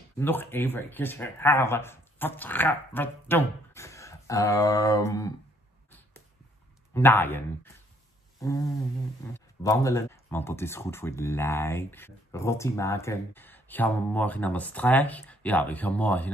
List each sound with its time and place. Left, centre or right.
0.2 s speech: centre
5.9 s arrow: centre
6.9 s speech: centre